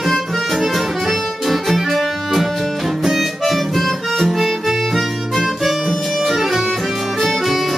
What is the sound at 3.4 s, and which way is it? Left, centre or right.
Harmonica, centre.